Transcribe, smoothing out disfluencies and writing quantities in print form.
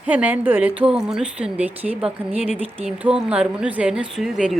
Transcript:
Hemen böyle tohumun üstündeki, bakın yeni diktiğim tohumlarımın üzerine suyu veriyorum.